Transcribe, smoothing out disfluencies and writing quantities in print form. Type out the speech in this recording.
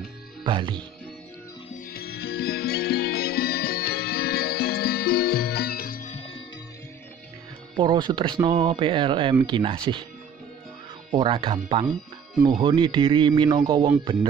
Bali. Para sutresna PLM kinasih, ora gampang nuhoni diri minangka wong bener.